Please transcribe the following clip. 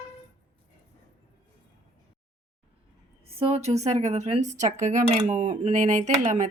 So చూసారు కదా friends, చక్కగా నేనైతే ఇలా.